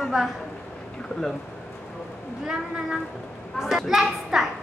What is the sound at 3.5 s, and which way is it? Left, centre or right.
Female singing, centre.